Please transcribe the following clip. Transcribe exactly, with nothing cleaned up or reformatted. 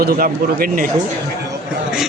બધું કામ પૂરું કરી નાખ્યું.